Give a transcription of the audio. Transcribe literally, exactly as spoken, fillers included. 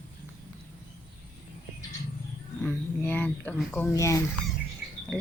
Mm, yan, kangkong yan.